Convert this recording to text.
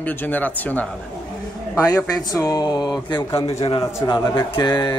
Generazionale. Ma io penso che è un cambio generazionale perché